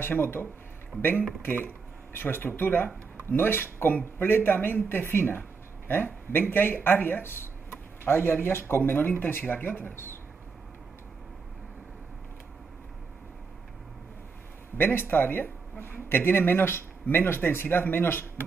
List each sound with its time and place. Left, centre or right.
0.0 s speech: left
14.8 s speech: left